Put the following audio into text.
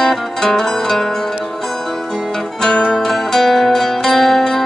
(no speech)